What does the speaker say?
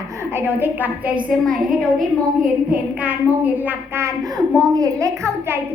ให้เราได้กลับใจเสียใหม่ ให้เราได้มองเห็นแผนการมองเห็นหลักการ มองเห็นและเข้าใจ